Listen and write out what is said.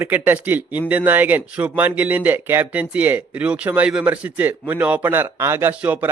Cricket ടെസ്റ്റിൽ Indian നായകൻ ശുഭ്മാൻ ഗില്ലിന്റെ ക്യാപ്റ്റൻസിയെ രൂക്ഷമായി വിമർശിച്ച് മുൻ ഓപ്പണർ ആകാശ് ചോപ്ര.